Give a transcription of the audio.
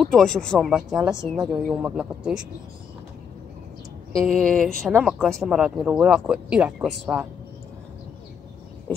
Utolsó szombatján lesz egy nagyon jó meglepetés, és ha nem akarsz lemaradni róla, akkor iratkozz fel.